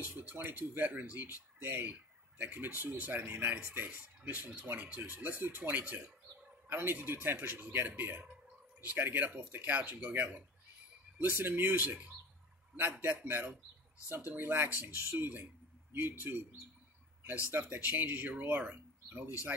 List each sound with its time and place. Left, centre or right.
0.0 s speech: right
17.5 s speech: right